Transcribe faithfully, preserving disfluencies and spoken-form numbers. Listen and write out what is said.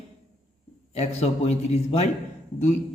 একশো পঁয়ত্রিশ বাই দুই।